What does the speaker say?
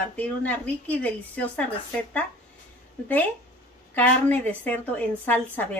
Compartir una rica y deliciosa receta de carne de cerdo en salsa verde.